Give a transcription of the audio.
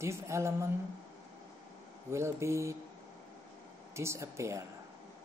Div element will be disappear.